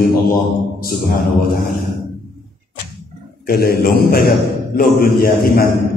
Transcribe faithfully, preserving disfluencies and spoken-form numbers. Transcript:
มอัลลอฮ์ซุบฮานะฮูวะตะอาลา ก็เลยหลงไปกับโลกดุนยาที่มัน